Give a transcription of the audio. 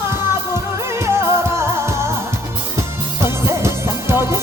불 울려라. 온 세상.